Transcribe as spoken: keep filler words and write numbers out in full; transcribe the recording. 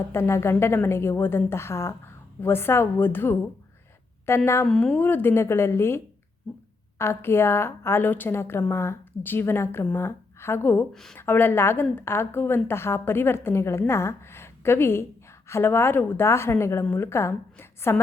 ತನ್ನ ಗಂಡನ ಮನೆಗೆ ಹೋದಂತಹ ಹೊಸ ವಧು ತನ್ನ ಮೂರು ದಿನಗಳಲ್ಲಿ ಆಕೆಯ ಆಲೋಚನಾ ಕ್ರಮ, ಜೀವನ ಕ್ರಮ ಹಾಗೂ ಅವಳಲ್ಲಾಗನ್ ಆಗುವಂತಹ ಪರಿವರ್ತನೆಗಳನ್ನು ಕವಿ ಹಲವಾರು ಉದಾಹರಣೆಗಳ ಮೂಲಕ ಸಮ.